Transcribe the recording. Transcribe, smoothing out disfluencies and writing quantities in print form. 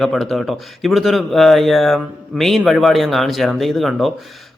രേഖപ്പെടുത്തുക കേട്ടോ. ഇവിടുത്തെ ഒരു മെയിൻ വഴിപാട് ഞാൻ കാണിച്ചു തരാം. ഇത് കണ്ടോ,